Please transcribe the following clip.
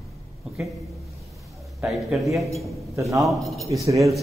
Okay, tight कर दिया। तो नाउ इस रेल।